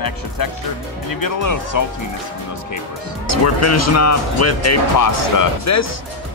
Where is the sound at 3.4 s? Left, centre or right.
Left.